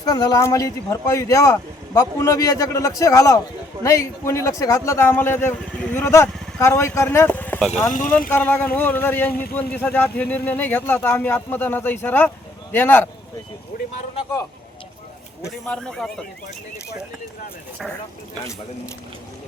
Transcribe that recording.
नुकसान झालं, आम्हाला याची भरपाई द्यावा. बापून बी याच्याकडे लक्ष घालावं. नाही कोणी लक्ष घातलं तर आम्हाला याच्या विरोधात कारवाई करण्यात आंदोलन करावं लागेल. हो, जर यांनी 2 दिवसाच्या आत हे निर्णय नाही घेतला तर आम्ही आत्मदहनाचा इशारा देणार. उडी मारू नको, उडी मारू नको आता.